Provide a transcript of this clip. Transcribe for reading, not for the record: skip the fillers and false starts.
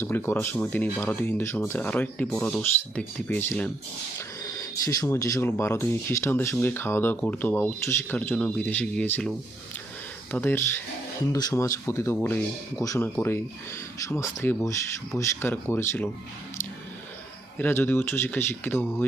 কাজগুলি করার সময় তিনি ভারতীয় হিন্দু সমাজের আরও একটি বড় দোষ দেখতে পেয়েছিলেন। সে সময় যে সকল ভারতীয় খ্রিস্টানদের সঙ্গে খাওয়া দাওয়া করতো বা উচ্চশিক্ষার জন্য বিদেশে গিয়েছিল, তাদের হিন্দু সমাজ পতিত বলে ঘোষণা করে সমাজ থেকে বহিষ্কার করেছিল। এরা যদি উচ্চশিক্ষায় শিক্ষিত হয়ে।